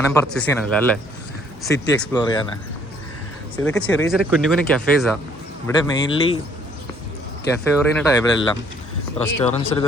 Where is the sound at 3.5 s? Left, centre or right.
Centre.